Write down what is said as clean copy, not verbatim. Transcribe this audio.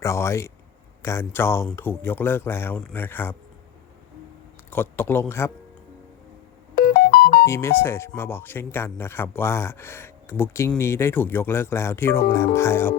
ร้อย การจองถูกยกเลิกแล้วนะครับ กดตกลงครับ มี message มาบอกเช่นกันนะครับว่า Booking นี้ได้ถูกยกเลิกแล้วที่โรงแรม Pineapple.